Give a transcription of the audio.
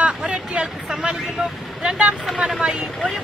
ഒരൊറ്റയാൾക്ക് സമ്മാനിക്കുന്നു. രണ്ടാം സമ്മാനമായി ഒരു